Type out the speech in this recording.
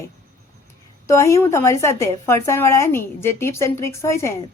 તો અહીં હું તમારી સાથે ફરસાણવાળાની જે tips and tricks હોય છે.